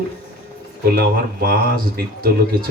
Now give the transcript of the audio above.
বললে আমার মা আজ নিত্যলোকে।